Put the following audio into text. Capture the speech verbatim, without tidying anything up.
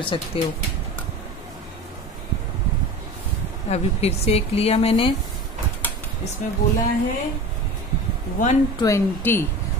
सकते हो। अभी फिर से एक लिया मैंने, इसमें बोला है वन ट्वेंटी।